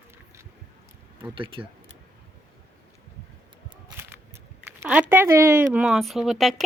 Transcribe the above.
Отаке. А те масло таке.